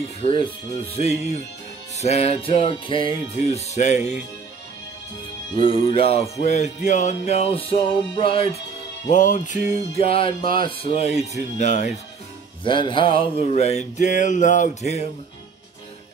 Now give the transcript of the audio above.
Christmas Eve, Santa came to say, Rudolph, with your nose so bright, won't you guide my sleigh tonight? Then how the reindeer loved him.